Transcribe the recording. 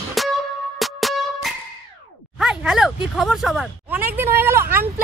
Hi hello, কি খবর সবার? অনেকদিন হয়ে গেল।